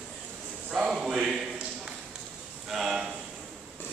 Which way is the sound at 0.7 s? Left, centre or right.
Centre.